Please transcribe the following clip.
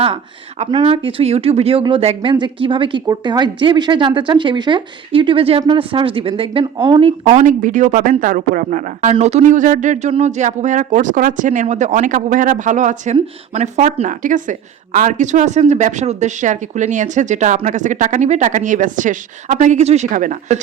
আপনারা কিছু ইউটিউব ভিডিওগুলো দেখবেন যে কিভাবে কি করতে হয়, যে বিষয়ে জানতে চান সেই বিষয়ে ইউটিউবে যে আপনারা সার্চ দিবেন, দেখবেন অনেক অনেক ভিডিও পাবেন তার উপর আপনারা। আর নতুন ইউজারদের জন্য যে আপু ভাইয়ারা কোর্স করাচ্ছেন, এর মধ্যে অনেক আপু ভাইয়ারা ভালো আছেন, মানে ফট না, ঠিক আছে। আর কিছু আছেন যে ব্যবসার উদ্দেশ্যে আর কি খুলে নিয়েছে, যেটা আপনার কাছ থেকে টাকা নিবে, টাকা নিয়ে ব্যাস শেষ, আপনাকে কিছুই শেখাবে না।